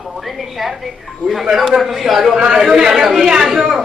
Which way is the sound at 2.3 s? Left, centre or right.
Right.